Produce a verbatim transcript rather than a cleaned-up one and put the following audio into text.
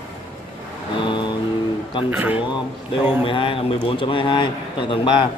Ờ, căn số đê ô mười hai, mười bốn chấm hai hai tại tầng ba.